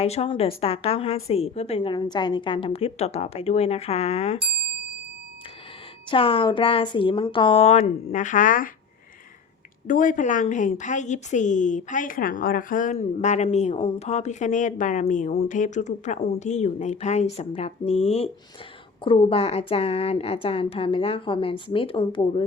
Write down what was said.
ช่อง The Star 954 เพื่อเป็นกำลังใจในการทำคลิปต่อๆไปด้วยนะคะ ชาวราศีมังกรนะคะ ด้วยพลังแห่งไพ่ยิปซีไพ่ขลังออราเคิลบารมีแห่งองค์พ่อพิฆเนศบารมีแห่งองค์เทพทุกๆพระองค์ที่อยู่ในไพ่สำรับนี้ ครูบาอาจารย์ อาจารย์พาเมล่าคอแมนสมิธองค์ปู่ฤ